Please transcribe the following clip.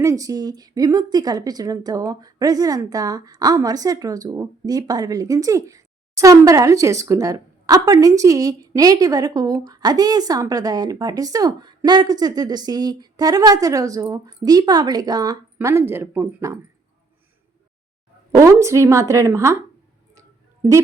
నుంచి విముక్తి కల్పించడంతో ప్రజలంతా ఆ మరుసటి రోజు దీపాలు వెలిగించి సంబరాలు చేసుకున్నారు. అప్పటి నుంచి నేటి వరకు అదే సాంప్రదాయాన్ని పాటిస్తూ నరక చతుర్దశి తర్వాత రోజు దీపావళిగా మనం జరుపుకుంటున్నాం. ఓం శ్రీమాత్రే నమః.